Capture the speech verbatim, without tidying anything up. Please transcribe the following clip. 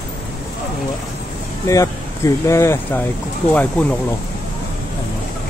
好啊，呢一橛咧就係、都係官祿路，係嘛？